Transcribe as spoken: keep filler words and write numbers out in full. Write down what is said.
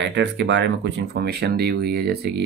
Writers के बारे में कुछ इन्फॉर्मेशन दी हुई है, जैसे कि।